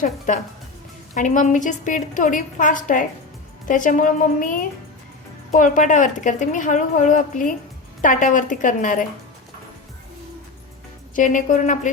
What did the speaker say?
शकता. आणि मम्मीची स्पीड थोडी फास्ट आहे, त्याच्यामुळं मम्मी पोळपाटावरती करते, मी हळूहळू आपली ताटावरती करणार आहे, जेणेकरून आपले.